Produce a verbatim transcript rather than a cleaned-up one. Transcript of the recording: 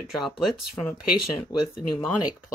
Droplets from a patient with pneumonic plague.